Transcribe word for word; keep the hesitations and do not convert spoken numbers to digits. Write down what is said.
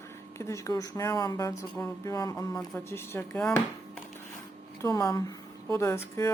Kiedyś go już miałam, bardzo go lubiłam. On ma dwadzieścia gram. Tu mam puder z.